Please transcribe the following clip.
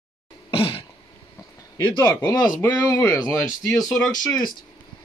Итак, у нас BMW, значит, E46.